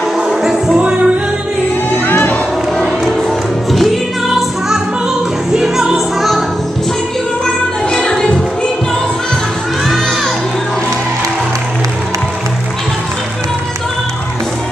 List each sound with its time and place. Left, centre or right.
0.3 s music: centre
0.7 s music: right
3.7 s music: centre
5.5 s music: centre
7.9 s music: centre